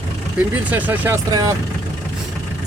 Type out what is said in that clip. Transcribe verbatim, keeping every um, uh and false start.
Тим більше, що зараз треба.